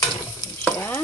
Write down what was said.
Ayan siya.